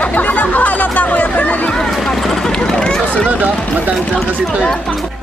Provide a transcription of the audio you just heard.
Hindi lang po halata, kuya, pero naligo po kami. Susunod ah, madaldal kasi ito eh.